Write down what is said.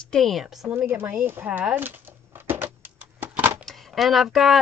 Stamp. So let me get my ink pad. And I've got